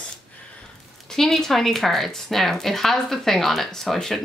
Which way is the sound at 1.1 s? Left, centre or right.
Centre.